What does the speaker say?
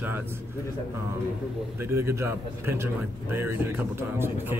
Shots. They did a good job pinching, like Barry did a couple times. He came.